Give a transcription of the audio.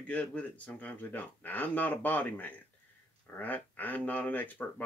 Good with it, and sometimes they don't. Now, I'm not a body man, all right? I'm not an expert.